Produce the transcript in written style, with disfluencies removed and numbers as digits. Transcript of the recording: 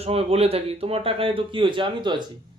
সময় বলে থাকি, তোমার টাকা নেই তো কী হয়েছে, আমি তো আছি।